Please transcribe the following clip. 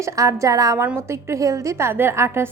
আর যারা আমার মতো একটু হেলদি তাদের 28।